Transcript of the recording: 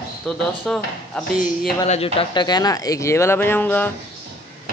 तो दोस्तों अभी ये वाला जो टक टक है ना, एक ये वाला बजाऊंगा।